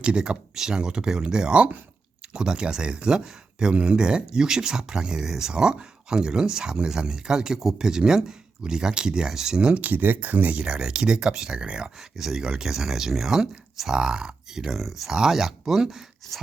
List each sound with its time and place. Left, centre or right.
0.0 s speech: centre
9.6 s speech: right
9.9 s speech: right
10.6 s speech: centre
11.9 s speech: centre